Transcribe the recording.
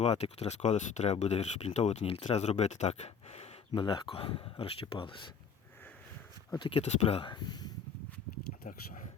Котре з колесо треба буде розшплінтовувати, ні, треба зробити так, би легко розчіпалося. Отакі то справи. Так що.